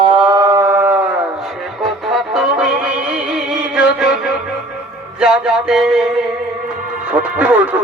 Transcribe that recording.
সে কথা তুমি যদি জানতে। সত্যি বলছো?